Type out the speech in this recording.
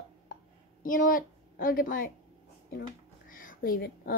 You know what? I'll get my, you know, leave it.